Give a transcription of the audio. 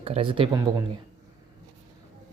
करायचं ते पण बघून घ्या.